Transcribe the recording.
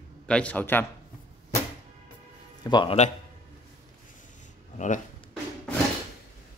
KX600. Cái vỏ nó đây. Nó đây.